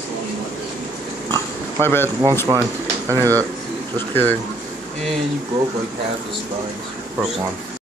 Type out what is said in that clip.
My bad, long spine. I knew that. Just kidding. And you broke like half the spines. Broke one.